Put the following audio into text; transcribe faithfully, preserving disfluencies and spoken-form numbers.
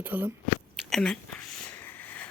Atalım. Hemen.